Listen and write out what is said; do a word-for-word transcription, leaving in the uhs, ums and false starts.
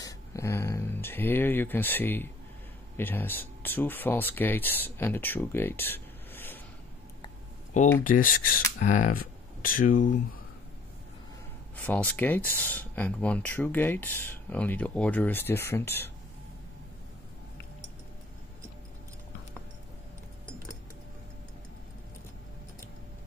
And here you can see it has two false gates and a true gate. All discs have two false gates and one true gate, only the order is different.